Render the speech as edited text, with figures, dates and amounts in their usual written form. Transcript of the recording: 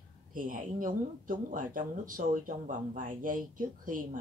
thì hãy nhúng chúng vào trong nước sôi trong vòng vài giây trước khi mà.